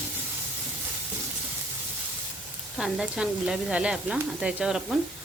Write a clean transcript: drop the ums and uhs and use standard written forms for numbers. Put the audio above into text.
कांदा छान गुलाबी झाला आहे आपला. आता याच्यावर आपण